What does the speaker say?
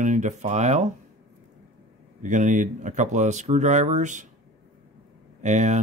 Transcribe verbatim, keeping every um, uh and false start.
Gonna need a file. You're gonna need a couple of screwdrivers and